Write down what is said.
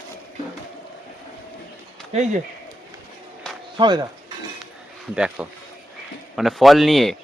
এই যে সবেদা। দেখো মানে ফল নিয়ে।